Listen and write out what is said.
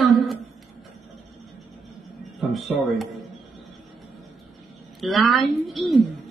I'm sorry. Line in.